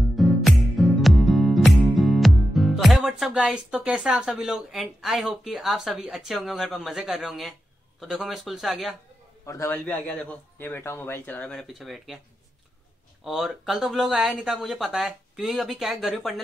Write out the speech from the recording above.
तो है WhatsApp guys, तो कैसे हैं आप सभी लोग? And I hope कि आप सभी अच्छे होंगे, घर पर मजे कर रहे होंगे। तो देखो मैं स्कूल से आ गया और धवल भी आ गया। देखो ये बैठा हूँ, मोबाइल चला रहा है मेरे पीछे बैठ के। और कल तो व्लॉग आया नहीं था, मुझे पता है, क्योंकि अभी क्या है गर्मी पड़ने।